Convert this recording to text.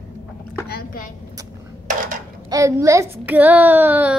Okay. And let's go.